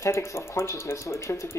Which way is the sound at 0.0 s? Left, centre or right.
Left.